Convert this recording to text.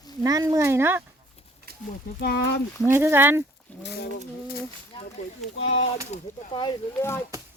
นั่นเมื่อยเนาะ หมดคือกัน เมื่อยคือกัน เปิดอยู่ก่อนอยู่ไปเรื่อย